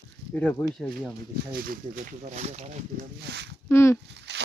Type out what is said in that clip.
এটা বৈশাখী আমি তো সাহেবের গতবার আগে পাড়াইছিলাম না। হুম।